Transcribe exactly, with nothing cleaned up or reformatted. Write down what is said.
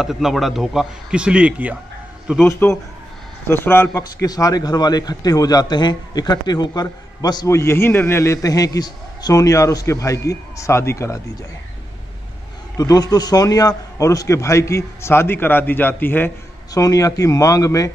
इतना बड़ा धोखा किस लिए किया। तो दोस्तों ससुराल पक्ष के सारे घर वाले इकट्ठे हो जाते हैं। इकट्ठे होकर बस वो यही निर्णय लेते हैं कि सोनिया और उसके भाई की शादी करा दी जाए। तो दोस्तों सोनिया और उसके भाई की शादी करा दी जाती है। सोनिया की मांग में।